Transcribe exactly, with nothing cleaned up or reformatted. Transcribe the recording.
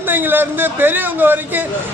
குழந்தைங்கள இருந்து பெரியவங்க வரைக்கும்.